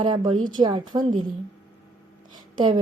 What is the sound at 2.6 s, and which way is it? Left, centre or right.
Speech, centre.